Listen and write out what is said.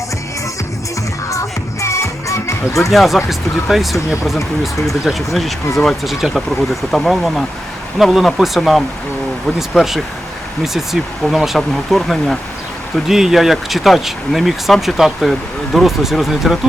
До Дня захисту дітей сьогодні я презентую свою дитячу книжечку, називається «Життя та пригоди кота Мелмана». Вона була написана в одні з перших місяців повномасштабного вторгнення. Тоді я як читач не міг сам читати дорослу серйозну літературу.